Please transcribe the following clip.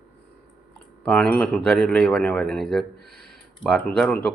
પાણીમાં સુધારી એટલે એવાને એવા નહીં, બહાર સુધારો ને તો.